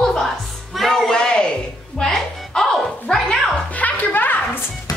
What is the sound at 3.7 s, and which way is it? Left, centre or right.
Music, left.